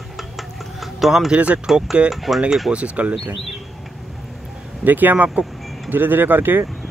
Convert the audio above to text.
तो हम धीरे से ठोक के खोलने की कोशिश कर लेते हैं। देखिए हम आपको धीरे धीरे करके।